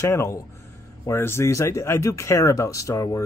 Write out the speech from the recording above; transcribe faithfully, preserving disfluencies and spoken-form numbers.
Channel. Whereas these, I, I do care about Star Wars.